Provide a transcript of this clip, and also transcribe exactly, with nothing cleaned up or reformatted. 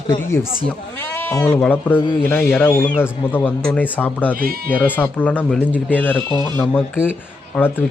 பெரிய விஷயம் அவங்கள வளர்க்குறது. ஏன்னா இரை ஒழுங்காக மொதல் வந்தோடனே சாப்பிடாது. இரை சாப்பிட்லன்னா மெலிஞ்சிக்கிட்டே தான் இருக்கும். நமக்கு வளர்த்து.